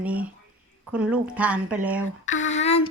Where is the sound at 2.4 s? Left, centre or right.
Centre.